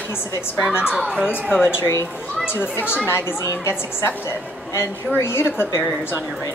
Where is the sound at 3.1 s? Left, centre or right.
Left.